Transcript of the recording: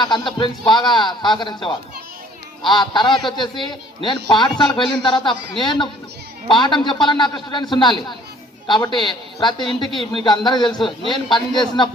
నాకు అంత ఫ్రెండ్స్ బాగా సహకరించేవాళ్ళు. ఆ తర్వాత వచ్చేసి నేను పాఠశాలకు వెళ్ళిన తర్వాత నేను పాఠం చెప్పాలని నాకు స్టూడెంట్స్ ఉండాలి. కాబట్టి ప్రతి ఇంటికి మీకు అందరికీ తెలుసు, నేను పని చేసిన.